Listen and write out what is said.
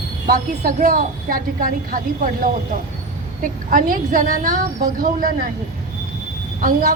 बाकी सगळं त्या ठिकाणी खाली पडलं होतं. ते अनेक जणांना बघवलं नाही. अंगावर.